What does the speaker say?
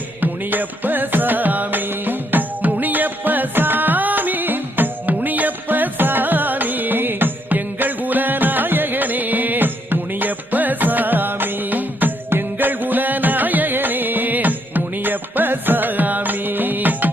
முனியப்ப சாமி, முனியப்ப சாமி, முனியப்ப சாமி, எங்கள் குலநாயகனே முனியப்ப சாமி, எங்கள் குலநாயகனே முனியப்ப சாமி.